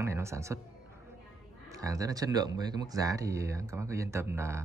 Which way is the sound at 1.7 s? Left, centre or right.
Centre.